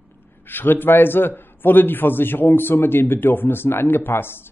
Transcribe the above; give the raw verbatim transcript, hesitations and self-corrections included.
Schrittweise wurde die Versicherungssumme den Bedürfnissen angepasst.